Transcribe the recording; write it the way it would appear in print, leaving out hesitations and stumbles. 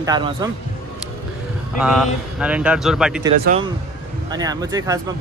टारमा छौँ, नारायणटार जोरपाटीतिर छौँ। अनि हाम्रो चाहिँ खासमा।